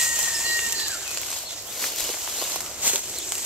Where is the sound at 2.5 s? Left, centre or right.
Right.